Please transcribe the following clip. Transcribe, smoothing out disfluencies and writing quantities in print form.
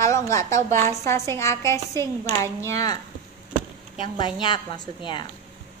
Kalau nggak tahu bahasa sing akeh, sing banyak. Yang banyak maksudnya.